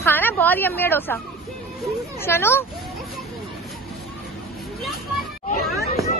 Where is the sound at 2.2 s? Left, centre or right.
Centre.